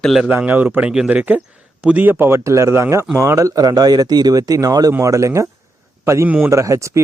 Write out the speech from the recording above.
Tiller தாங்க விற்பனைக்கு வந்திருக்கு. புதிய பவர் டில்லர் தாங்க. மாடல் 2024 மாடலுங்க. 13.5 HP.